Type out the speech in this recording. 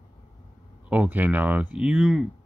Okay, now if you